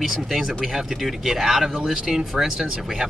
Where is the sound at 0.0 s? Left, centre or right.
Centre.